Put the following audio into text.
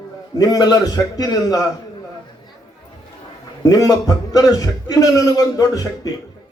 ನಿಮ್ಮೆಲ್ಲರ ಶಕ್ತಿಯಿಂದ, ನಿಮ್ಮ ಭಕ್ತರ ಶಕ್ತಿನೇ ನನಗೊಂದು ದೊಡ್ಡ ಶಕ್ತಿ.